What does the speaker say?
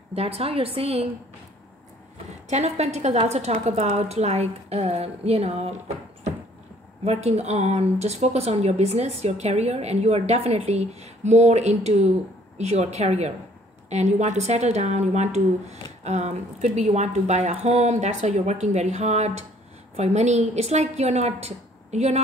That's how you're saying. Ten of Pentacles also talk about like, you know, working on, just focus on your business, your career, and you are definitely more into your career and you want to settle down. You want to, could be you want to buy a home. That's why you're working very hard for money. It's like you're not.